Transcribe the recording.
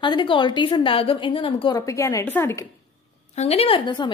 അതിന് ക്വാളിറ്റീസ് ഉണ്ടാകും എന്ന് നമുക്ക് ഉറപ്പിക്കാനായിട്ട് സാധിക്കും. അങ്ങനെ വരുന്ന സമയത്ത്.